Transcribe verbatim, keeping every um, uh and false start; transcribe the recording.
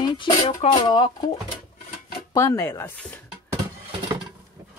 Eu coloco panelas.